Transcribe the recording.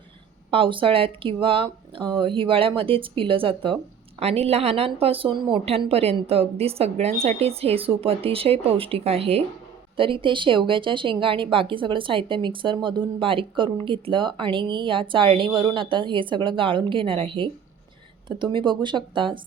पावसाळ्यात किंवा हिवाळ्यामध्येच पिलं जातं आणि लहानांपासून मोठ्यांपर्यंत अगदी सगळ्यांसाठीच हे सूप अतिशय पौष्टिक आहे. तर इथे शेवग्याच्या शेंगा आणि बाकी सगळं साहित्य मिक्सरमधून बारीक करून घेतलं आणि या चाळणीवरून आता हे सगळं गाळून घेणार आहे. तर तुम्ही बघू शकता.